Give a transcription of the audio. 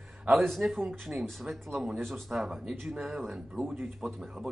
Ale s nefunkčným svetlom mu nezostáva nič iné, len blúdiť po tme.